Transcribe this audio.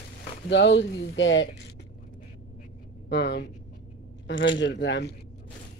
Those you get 100 of them.